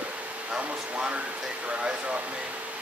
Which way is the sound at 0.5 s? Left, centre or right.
Right.